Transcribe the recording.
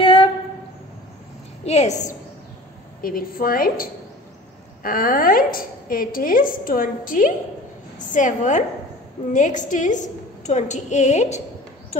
Up. Yes, we will find, and it is 27. Next is 28,